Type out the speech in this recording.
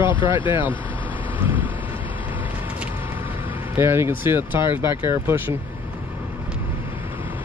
Dropped right down. Yeah, and you can see the tires back there pushing.